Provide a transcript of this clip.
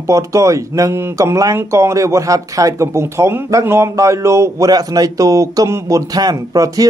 ពតគយ និងកម្លាំងកងរាជអាវុធហត្ថខេត្តកំពង់ធំ ដឹកនាំដោយលោកវរៈសេនីយ៍ទោកឹមប៊ុនឋាន ប្រធាន។